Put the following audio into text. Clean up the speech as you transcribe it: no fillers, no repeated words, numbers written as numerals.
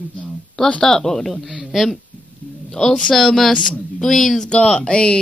Blast up what we're doing. Also, my screen's got a